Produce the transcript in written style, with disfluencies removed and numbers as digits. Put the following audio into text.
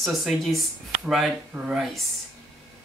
Sausages fried rice.